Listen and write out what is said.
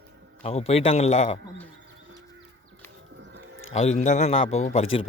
அவங்க போயிட்டாங்கல்ல. அவர் இருந்தாருன்னா நான் அப்பப்போ பறிச்சிருப்பேன்.